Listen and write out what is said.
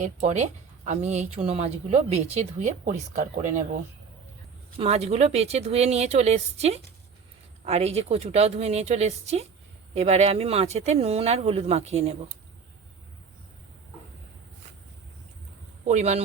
এরপরে আমি এই চুনো মাছগুলো বেছে ধুয়ে পরিষ্কার করে নেব। মাছগুলো বেছে ধুয়ে নিয়ে চলে এসেছি, আর এই যে কচুটাও ধুয়ে নিয়ে চলে এসেছি। এবারে আমি মাছেতে নুন আর হলুদ মাখিয়ে নেব। পরিমাণ।